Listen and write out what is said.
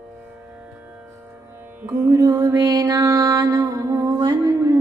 ಗುರುವೇ ನಾನು.